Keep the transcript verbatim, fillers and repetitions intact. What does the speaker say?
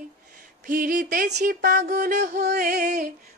ফিরিতেছি পাগল হয়ে।